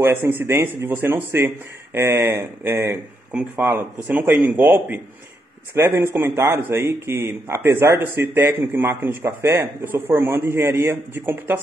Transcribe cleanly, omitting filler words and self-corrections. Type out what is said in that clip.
Essa incidência de você não ser, como que fala? Você não cair em golpe. Escreve aí nos comentários aí que, apesar de eu ser técnico em máquina de café, eu sou formando em engenharia de computação.